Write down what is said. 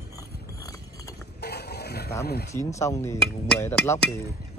Mùng 8 mùng 9 xong thì mùng 10 đặt lóc thì.